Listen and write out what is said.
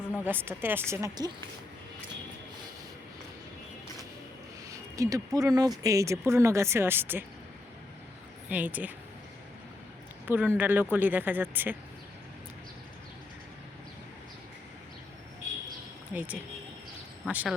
পুরনো গাছটাতে আসছে নাকি, কিন্তু পুরনো, এই যে পুরনো গাছেও আসছে। এই যে পুরনো ডালেও কলি দেখা যাচ্ছে। এই যে মাশাআল্লাহ।